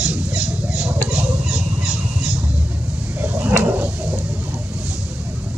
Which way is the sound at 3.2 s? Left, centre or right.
Right.